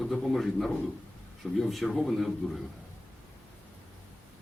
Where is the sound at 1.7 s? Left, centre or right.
Centre.